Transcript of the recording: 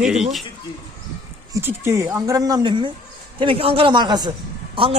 Neydi bu? Geyik. Hitit geyiği. Ankara'nın amblemi mi? Demek ki Ankara markası. Ankara.